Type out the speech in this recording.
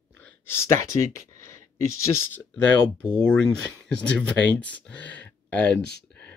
Static. It's just, they are boring figures to paint, and